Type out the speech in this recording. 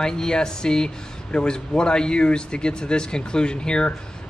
ESC, but it was what I used to get to this conclusion here.